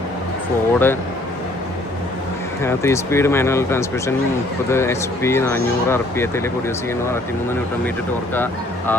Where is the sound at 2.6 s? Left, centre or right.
Centre.